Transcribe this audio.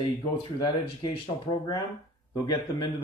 They go through that educational program, they'll get them into